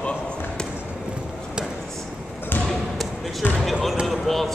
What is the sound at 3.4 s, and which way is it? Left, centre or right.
Basketball bounce, left.